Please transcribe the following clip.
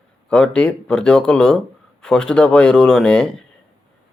కాబట్టి ప్రతి ఒక్కళ్ళు ఫస్ట్ దఫా ఎరువులోనే.